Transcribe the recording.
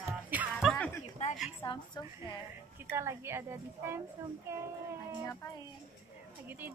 Sekarang kita di Samsung Care. Kita lagi ada di Samsung Care. Lagi ngapain? Lagi tidur.